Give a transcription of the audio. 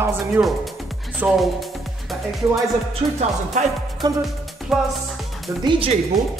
€1,000. So the equalizer 3,500 plus the DJ booth.